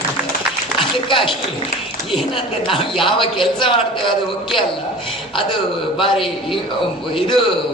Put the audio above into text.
ಅದಕ್ಕಾಗಿ ಏನಂದರೆ ನಾವು ಯಾವ ಕೆಲಸ ಮಾಡ್ತೇವೆ ಅದು ಮುಖ್ಯ ಅಲ್ಲ, ಅದು ಭಾರಿ ಇದು.